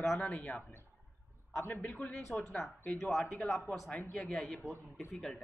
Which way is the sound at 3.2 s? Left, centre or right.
Left.